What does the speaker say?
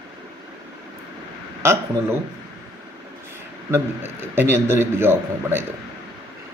આ ખૂણો લઉં અને એની અંદર એક બીજો આવો ખૂણો બનાવી દઉં.